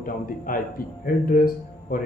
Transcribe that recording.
Down the IP address or